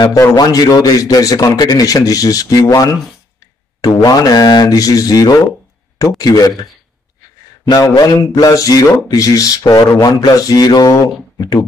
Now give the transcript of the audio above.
For 1 0 there is a concatenation. This is Q1 to 1 and this is 0 to QF. Now 1 plus 0, this is for 1 plus 0 to